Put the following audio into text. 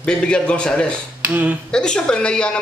Baby Girl Gonzales. Eh di syempre, nahiya.